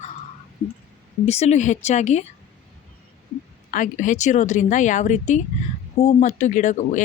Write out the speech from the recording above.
ಬಿಸಿಲು ಹೆಚ್ಚಿರೋದ್ರಿಂದ ಯಾವ ರೀತಿ ಹೂ ಮತ್ತು ಗಿಡ.